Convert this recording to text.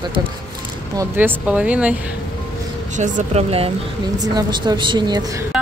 Так как вот 2,5. Сейчас заправляем. Бензина потому что вообще нет.